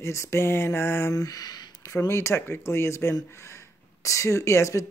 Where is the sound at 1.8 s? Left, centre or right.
Left.